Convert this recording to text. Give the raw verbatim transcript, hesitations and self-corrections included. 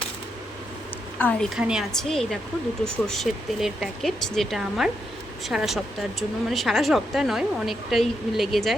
আর এখানে আছে এই দেখো দুটো সর্ষের তেলের প্যাকেট, যেটা আমার সারা সপ্তাহের জন্য, মানে সারা সপ্তাহ নয়, অনেকটাই লেগে যায়।